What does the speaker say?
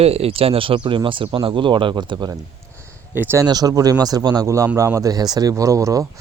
এই চায়না সরপুঁটি মাছের পোনাগুলো অর্ডার করতে পারেন। এই চায়না সরপুঁটি মাছের পোনাগুলো আমরা আমাদের হ্যাচারি বড় বড়।